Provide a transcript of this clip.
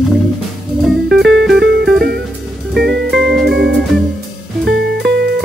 (no speech)